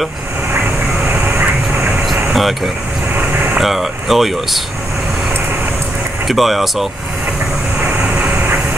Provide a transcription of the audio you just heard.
Okay. Alright, all yours. Goodbye, arsehole.